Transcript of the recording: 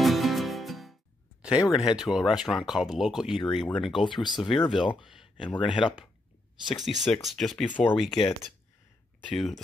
Today we're going to head to a restaurant called The Local Eatery. We're going to go through Sevierville, and we're going to head up 66 just before we get to the